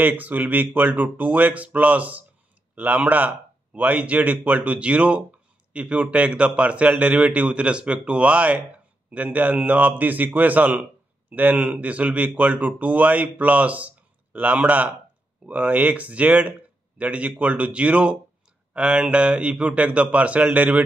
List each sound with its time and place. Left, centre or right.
0.0 s a man's voice: right